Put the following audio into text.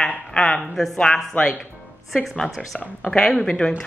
This last like 6 months or so, okay? We've been doing